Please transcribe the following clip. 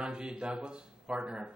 John G. Douglas, partner at